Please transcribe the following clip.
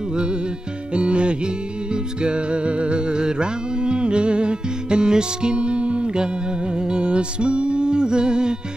And her hips got rounder, and her skin got smoother.